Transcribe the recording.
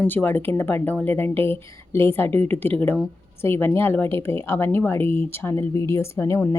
నుంచి వాడు కింద పడడం, లేదంటే లేసి అటు ఇటు తిరగడం, సో ఇవన్నీ అలవాటైపోయాయి. అవన్నీ వాడి ఛానల్ వీడియోస్లోనే ఉన్నాయి.